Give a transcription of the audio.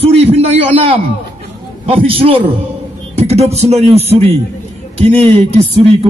Suri phin dang ïoh nam ba phi shlur, phi kdup syndon ïa u suri. Kine ki suri.